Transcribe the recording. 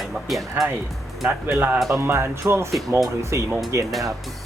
มาเปลี่ยนให้ นัดเวลาประมาณช่วง 10 โมงถึง 4 โมงเย็นนะครับ